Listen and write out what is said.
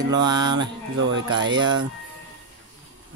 Loa này, rồi cái.